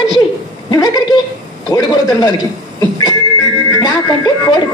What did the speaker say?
మనిషి, నువ్వెక్కడికి? కోడి కూర తినడానికి. నాకంటే కోడి.